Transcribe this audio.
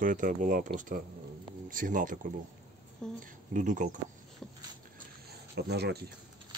Это была просто сигнал такой был. Дудукалка. От нажатий.